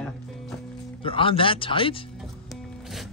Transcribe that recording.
They're on that tight?